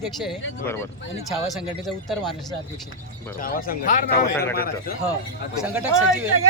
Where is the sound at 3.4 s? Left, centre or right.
Left.